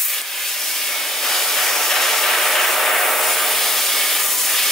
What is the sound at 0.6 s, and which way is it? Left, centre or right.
Hair dryer, centre.